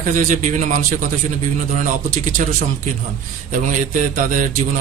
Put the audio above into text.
দেখা যায় যে বিভিন্ন মানুষের কথা শুনে বিভিন্ন ধরনের অপচিকিৎসারও সম্মুখীন হন এবং এতে তাদের জীবনে।